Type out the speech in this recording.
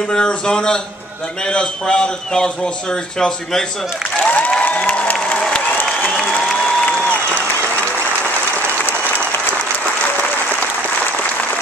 Arizona that made us proud at the College World Series, Chelsea Mesa.